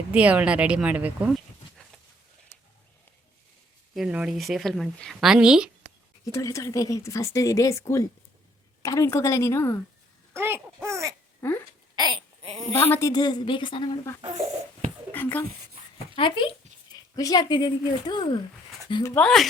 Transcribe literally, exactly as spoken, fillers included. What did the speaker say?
ಎದ್ದು ಅವಳನ್ನ ರೆಡಿ ಮಾಡಬೇಕು. ಇವ್ಳು ನೋಡಿ ಸೇಫಲ್ಲಿ ಮಾಡಿ. ಮಾನ್ವಿ, ಇದ್ದೋಳು ಇದ್ದೋಳು, ಬೇಗ. ಇತ್ತು ಫಸ್ಟ್ ಇದೇ ಸ್ಕೂಲ್. ಕಾನ್ವೆಂಟ್ಗೆ ಹೋಗಲ್ಲ ನೀನು? ಹಾಂ, ಬಾ. ಮತ್ತಿದ್ದು ಬೇಗ ಸ್ನಾನ ಮಾಡು, ಬಾ. Come come. Happy, ಖುಷಿ ಆಗ್ತಿದೆ ನಿಮಗೆ ಇವತ್ತು? ಬಾ.